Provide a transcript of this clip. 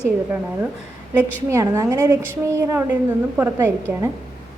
ചെയ്തിട്ടുണ്ടായിരുന്നു ലക്ഷ്മിയാണെന്ന്. അങ്ങനെ ലക്ഷ്മി ഈ റൗണ്ടിൽ നിന്നും പുറത്തായിരിക്കുകയാണ്.